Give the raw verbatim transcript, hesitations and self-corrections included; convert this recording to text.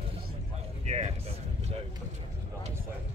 Yeah.